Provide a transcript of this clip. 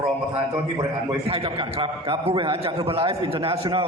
รองประธานเจ้าหน้าที่บริหารบริษัท ไทยจำกัดครับ ครับผู้บริหารจาก Herbalife International.